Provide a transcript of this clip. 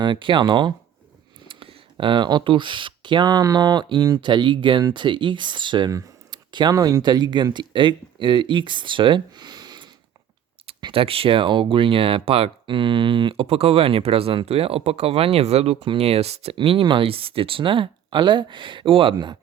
Kiano. Otóż Kiano Intelligent X3. Kiano Intelligent X3. Tak się ogólnie opakowanie prezentuje. Opakowanie według mnie jest minimalistyczne, ale ładne.